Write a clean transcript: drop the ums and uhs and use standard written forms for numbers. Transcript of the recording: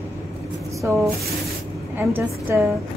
So I'm just